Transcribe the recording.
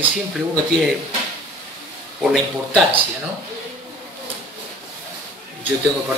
Siempre uno tiene, por la importancia, ¿no? Yo tengo